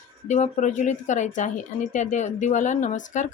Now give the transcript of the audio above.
दिवा प्रज्वलित करायचा आहे आणि त्या दिवाला नमस्कार.